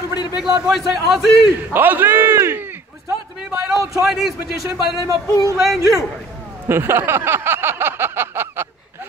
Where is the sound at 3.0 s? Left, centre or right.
Right.